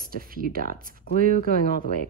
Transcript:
Just a few dots of glue going all the way